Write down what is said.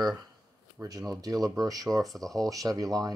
Original dealer brochure for the whole Chevy line.